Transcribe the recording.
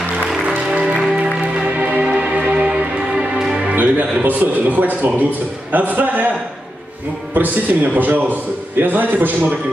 Ну, ребят, ну постойте, ну хватит вам дуться. Отстань, а! Ну, простите меня, пожалуйста. Я знаете, почему таким